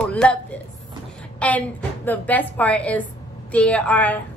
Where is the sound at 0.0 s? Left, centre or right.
Centre.